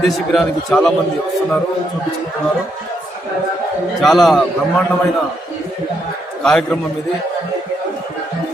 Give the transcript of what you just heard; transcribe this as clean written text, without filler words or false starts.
శిబిరానికి చాలా మంది వస్తున్నారు, చూపించుకుంటున్నారు. చాలా బ్రహ్మాండమైన కార్యక్రమం ఇది.